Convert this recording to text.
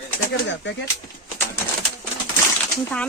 Packet घ्या, packet. थांब.